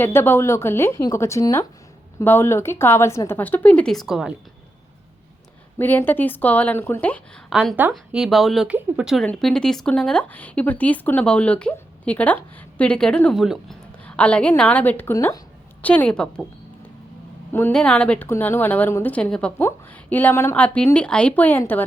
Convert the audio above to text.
పెద్ద బౌల్లోకి వెళ్ళి ఇంకొక చిన్న బౌల్లోకి కావాల్సినంత ఫస్ట్ పిండి తీసుకోవాలి. మీరు ఎంత తీసుకోవాలనుకుంటే అంత ఈ బౌల్లోకి. ఇప్పుడు చూడండి, పిండి తీసుకున్నాం కదా. ఇప్పుడు తీసుకున్న బౌల్లోకి ఇక్కడ పిడికెడు నువ్వులు, అలాగే నానబెట్టుకున్న శనగపప్పు, ముందే నానబెట్టుకున్నాను 1 అవర్ ముందు శనగపప్పు. ఇలా మనం ఆ పిండి అయిపోయేంత వరకు.